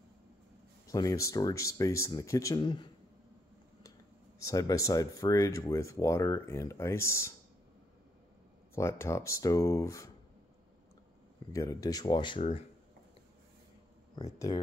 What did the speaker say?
Plenty of storage space in the kitchen. Side-by-side fridge with water and ice. Flat top stove. We've got a dishwasher right there.